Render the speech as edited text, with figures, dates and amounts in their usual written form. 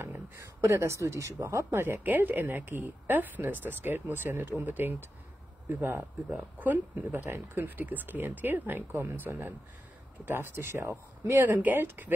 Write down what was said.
Oder dass du dich überhaupt mal der Geldenergie öffnest. Das Geld muss ja nicht unbedingt über Kunden, über dein künftiges Klientel reinkommen, sondern du darfst dich ja auch mehreren Geldquellen